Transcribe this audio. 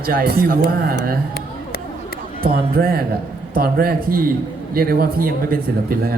พี่ว่านะ ตอนแรกที่เรียกได้ว่าพี่ยังไม่เป็นศิลปินแล้วกัน